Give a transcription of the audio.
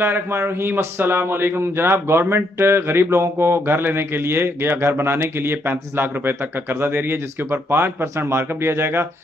बिस्मिल्लाहिर्रहमानिर्रहीम, अस्सलाम वालेकुम। जनाब, गवर्नमेंट गरीब लोगों को घर लेने के लिए या घर बनाने के लिए 35 लाख रुपए तक का कर्जा दे रही है, जिसके ऊपर 5% मार्कअप लिया जाएगा।